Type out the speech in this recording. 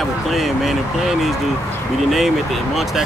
Have a plan, man. The plan is to be the name at the amongst that.